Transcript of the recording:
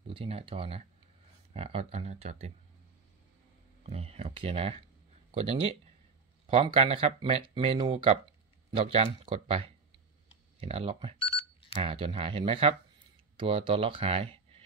ดูที่หน้าจอนะ เอาหน้าจอเต็ม นี่โอเคนะ กดอย่างนี้ พร้อมกันนะครับ เมนูกับดอกจันกดไป เห็น unlock ไหม จนหายเห็นไหมครับ ตัวล็อกหาย